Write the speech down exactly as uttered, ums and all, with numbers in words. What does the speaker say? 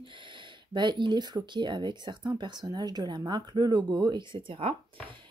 Bah, il est floqué avec certains personnages de la marque, le logo, et cetera.